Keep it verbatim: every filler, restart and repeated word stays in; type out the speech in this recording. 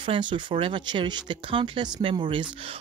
Friends will forever cherish the countless memories.